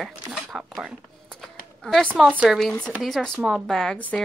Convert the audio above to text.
Not popcorn. They're small servings. These are small bags. They